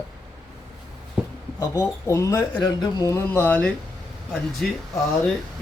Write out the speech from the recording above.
അപ്പോൾ 1, 2, 3, 4, 5, 6.